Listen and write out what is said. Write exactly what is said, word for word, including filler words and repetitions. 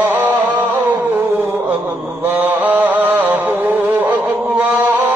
अल्लाह।